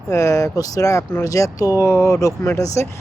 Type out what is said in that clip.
কস্তুরা আপনার যত ডকুমেন্ট আছে।